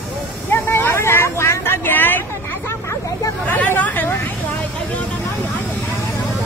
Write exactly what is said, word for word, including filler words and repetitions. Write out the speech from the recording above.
Dân đây Ở đàng hoàng tao về. Tại sao bảo vệ dân mà Tao đã nói hồi nãy rồi, tao vô tao nói nhỏ.